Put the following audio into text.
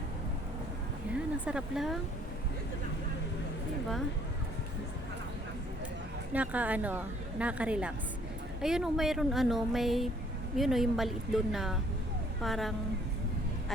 Yan, ang sarap lang. Diba? Naka-relax. Ayun oh, mayroon ano, may, yung maliit doon na parang.